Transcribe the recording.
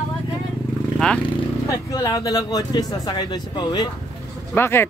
Ha? Sabi ko, wala akong dalang kotse, sasakay daw siya pa uwi. Bakit?